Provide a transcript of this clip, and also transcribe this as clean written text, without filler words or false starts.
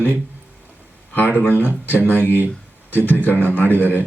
ಹಾಡುಗಳನ್ನ ಚೆನ್ನಾಗಿ ಚಿತ್ರೀಕರಣ ಮಾಡಿದ್ದಾರೆ.